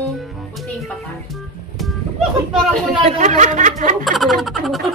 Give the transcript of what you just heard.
Puting patak. Bakit parang wala na naman?